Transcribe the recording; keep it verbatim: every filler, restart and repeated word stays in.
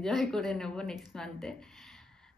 Enjoy করে নেবো next মান্থে।